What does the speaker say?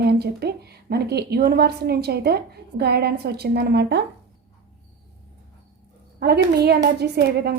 అని చెప్పి మనకి యూనివర్స్ నుంచి అయితే గైడెన్స్ వచ్చిందనమాట. అలాగే మీ ఎనర్జీస్ ఏ విధంగా